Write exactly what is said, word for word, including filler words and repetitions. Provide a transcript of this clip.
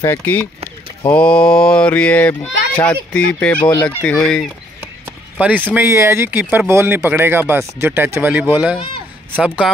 फेंकी और ये छाती पे बॉल लगती हुई। पर इसमें ये है जी, कीपर बॉल नहीं पकड़ेगा, बस जो टच वाली बॉल है सब काम।